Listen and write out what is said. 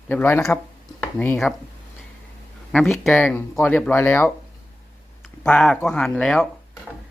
เรียบร้อยนะครับ นี่ครับ น้ำพริกแกงก็เรียบร้อยแล้ว ปลาก็หั่นแล้ว